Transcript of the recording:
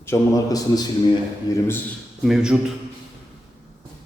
Camın arkasını silmeye yerimiz mevcut.